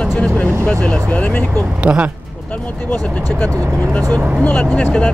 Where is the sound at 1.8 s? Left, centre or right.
Right.